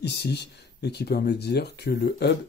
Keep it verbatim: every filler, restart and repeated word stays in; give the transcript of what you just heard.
ici et qui permet de dire que le hub.